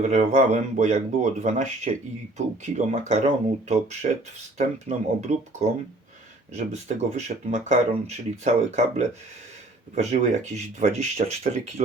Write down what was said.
Bo jak było 12,5 kg makaronu, to przed wstępną obróbką, żeby z tego wyszedł makaron, czyli całe kable ważyły jakieś 24 kg.